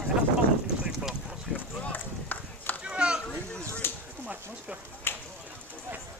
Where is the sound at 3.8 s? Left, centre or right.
Left.